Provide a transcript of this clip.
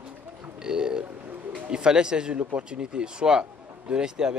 Il fallait saisir l'opportunité, soit de rester avec.